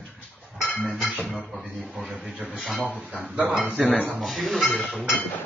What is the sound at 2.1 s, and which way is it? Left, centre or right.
Speech, centre.